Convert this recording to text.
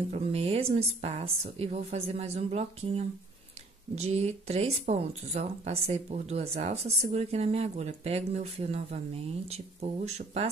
Pro mesmo espaço e vou fazer mais um bloquinho de 3 pontos, ó. Passei por duas alças, seguro aqui na minha agulha, pego meu fio novamente, puxo, passo.